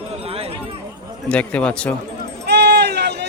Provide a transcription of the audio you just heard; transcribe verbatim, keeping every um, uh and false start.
দেখতে পাচ্ছ।